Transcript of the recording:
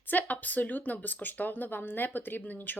Це абсолютно безкоштовно, вам не потрібно нічого.